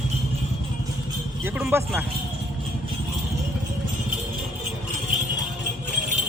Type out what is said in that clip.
इकडून बस ना.